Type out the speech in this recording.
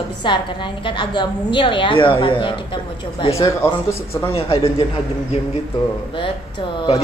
Besar karena ini kan agak mungil ya tempatnya, kita mau coba. Biasanya orang tuh senang yang hidden gem gitu. Betul. Apalagi.